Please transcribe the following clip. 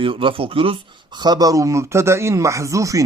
Raf okuyoruz. Haberu mübtedein mahzufin.